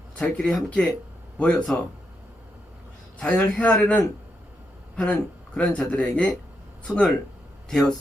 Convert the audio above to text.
자기끼리 함께 모여서 자기를 헤아리는 하는 그런 자들에게 손을.